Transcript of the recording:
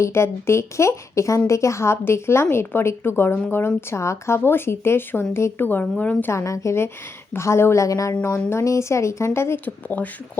এইটা দেখে এখান থেকে হাফ দেখলাম, এরপর একটু গরম গরম চা খাবো। শীতের সন্ধে একটু গরম গরম চা না খেলে ভালোও লাগে না। আর নন্দনে এসে আর এইখানটা দেখছো।